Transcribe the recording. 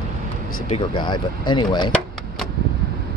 He's a bigger guy, but anyway.